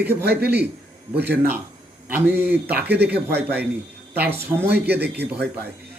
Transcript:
দেখে ভয় পেলি? বলছে না, আমি তাকে দেখে ভয় পাইনি, তার সময়কে দেখে ভয় পাই।